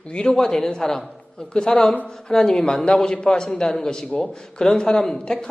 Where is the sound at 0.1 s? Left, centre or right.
Centre.